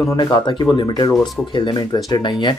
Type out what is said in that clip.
उन्होंने कहा था कि वो लिमिटेड ओवर्स को खेलने में इंटरेस्टेड नहीं है।